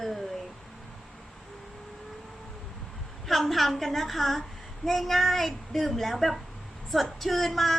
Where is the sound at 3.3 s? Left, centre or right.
Centre.